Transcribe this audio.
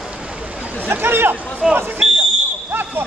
زكريا زكريا.